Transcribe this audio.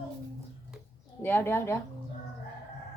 เดี๋ยวเดี๋ยวเดี๋ยว